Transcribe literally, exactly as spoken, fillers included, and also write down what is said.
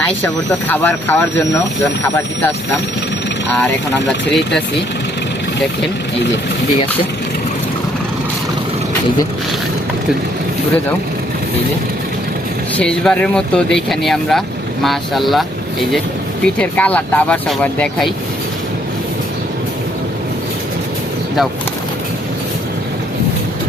আইসা পড়তো খাবার খাওয়ার জন্য, যখন খাবার দিতে আসলাম। আর এখন আমরা ছেড়ে দিতেছি। দেখেন এই যে এদিকে আছে, এই যে একটু দূরে যাও। এই যে শেষবারের মতো দেখে নি আমরা, মাশাল্লাহ। এই যে পিঠের কালারটা আবার সবার দেখাই, যাও।